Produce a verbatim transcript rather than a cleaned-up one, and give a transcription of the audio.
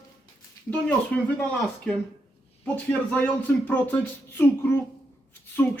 Doniosłym wynalazkiem potwierdzającym procent cukru w cukrze.